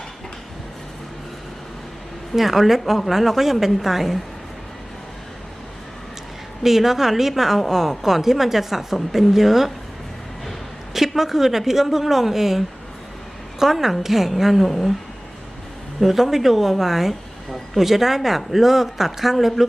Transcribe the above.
เนี่ยเอาเล็บออกแล้วเราก็ยังเป็นไต ดีแล้วค่ะ รีบมาเอาออกก่อนที่มันจะสะสมเป็นเยอะ คลิปเมื่อคืนนะพี่เอื้อมเพิ่งลงเอง ก้อนหนังแข็งอะหนู หนูต้องไปดูเอาไว้ หนูจะได้แบบเลิกตัดข้างเล็บ